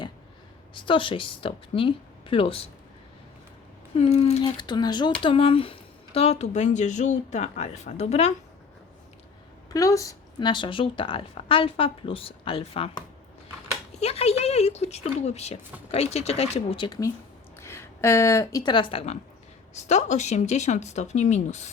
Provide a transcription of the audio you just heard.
106 stopni plus, jak tu na żółto mam, to tu będzie żółta alfa, dobra? Plus nasza żółta alfa, alfa plus alfa. Jajajaj, chodź tu długopisie. Czekajcie, czekajcie, bo uciekł mi. I teraz tak mam. 180 stopni minus.